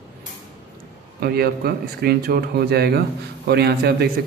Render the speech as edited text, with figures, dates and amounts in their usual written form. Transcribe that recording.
और ये आपका स्क्रीनशॉट हो जाएगा। और यहाँ से आप देख सकते।